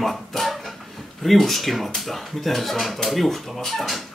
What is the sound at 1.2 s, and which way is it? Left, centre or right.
Speech, centre.